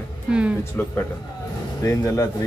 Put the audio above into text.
Rich look pattern. Range ಎಲ್ಲ 3.